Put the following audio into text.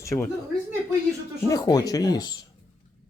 Чого ти? Ну, візьми поїж, то що Не хочу, їж.